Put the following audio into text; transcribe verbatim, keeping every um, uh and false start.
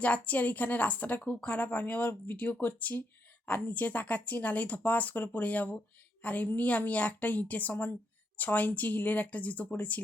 যাচ্ছি আর এখানে রাস্তাটা খুব খারাপ, আমি আবার ভিডিও করছি আর নিচে তাকাচ্ছি, নাহলেই ধপাস করে পড়ে যাব। আর এমনি আমি একটা ইটের সমান ছয় ইঞ্চি হিলের একটা জুতো পরেছি।